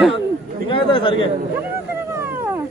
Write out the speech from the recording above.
थिंगा येता सारकें.